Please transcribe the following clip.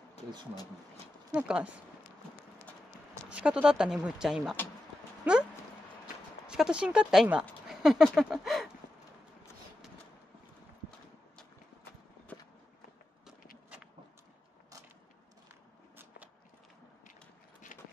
なんか、シカトだったね、むっちゃん今。む？シカトしんかった今。